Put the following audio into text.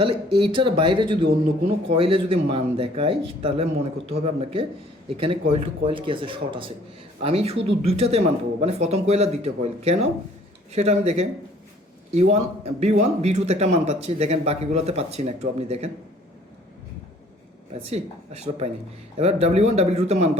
তাহলে এইটার বাইরে যদি অন্য কোনো কয়েলে যদি মান দেখাই, তাহলে মনে করতে হবে আপনাকে এখানে coil two coil কি আছে, শর্ট আছে। আমি শুধু দুইটাতে মান পাবো, মানে প্রথম কয়েল আর দ্বিতীয় কয়েল। কেন সেটা আমি দেখে E1 B1 B2-তে একটা মান পাচ্ছি, দেখেন বাকিগুলোতে পাচ্ছি না, একটু আপনি দেখেন পাচ্ছি, আসলে পাইনি। এবার W1 W2-তে মান।